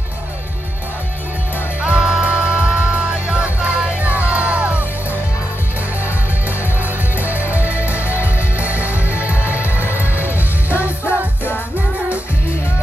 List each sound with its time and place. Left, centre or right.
1.8 s music: centre
7.2 s music: right
10.2 s music: left